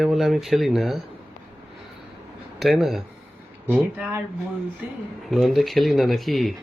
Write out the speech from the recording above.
বলে আমি খেলি না, তাই না? হুম, সেটা আর বলতে। নন্দে খেলি না নাকি?